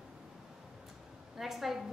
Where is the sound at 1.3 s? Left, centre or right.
Centre.